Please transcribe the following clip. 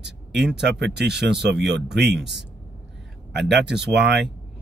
Interpretations of your dreams. And that is why